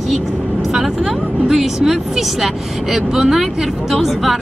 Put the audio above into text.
I 2 lata temu byliśmy w Wiśle, bo najpierw do